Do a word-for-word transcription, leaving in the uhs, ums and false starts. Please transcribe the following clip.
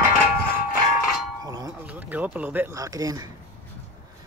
Hold on, I'll go up a little bit, lock it in.